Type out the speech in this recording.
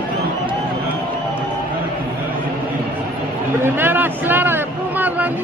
Primera clara de Pumas, bandita.